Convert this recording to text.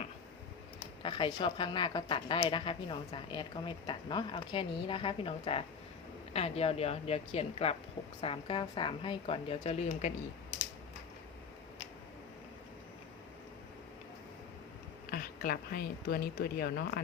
ถ้าใครชอบข้างหน้าก็ตัดได้นะคะ พี่น้องจ๋าแอดก็ไม่ตัดเนาะเอาแค่นี้นะคะ พี่น้องจ๋า เดี๋ยวเขียนกลับ6393ให้ก่อนเดี๋ยวจะลืมกันอีก กลับให้ตัวนี้ตัวเดียวเนาะ